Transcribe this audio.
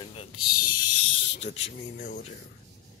That's Chimino there.